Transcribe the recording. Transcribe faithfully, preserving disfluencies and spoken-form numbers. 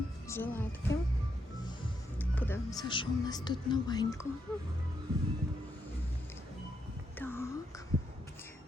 Жилетки. Подивимося, що у нас тут новенького. Так.